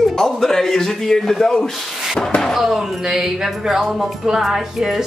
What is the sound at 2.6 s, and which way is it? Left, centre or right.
Speech, centre.